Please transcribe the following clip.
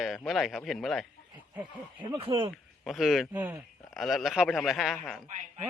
เมื่อไหร่ครับเห็นเมื่อไหร่ เห็นเมื่อคืน เมื่อคืน เออ อ่ะแล้วเข้าไปทำอะไรให้อาหาร